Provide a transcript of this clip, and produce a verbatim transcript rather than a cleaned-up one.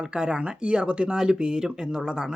ആൾക്കാരാണ് ഈ അറുപത്തിനാല് പേരും എന്നുള്ളതാണ്.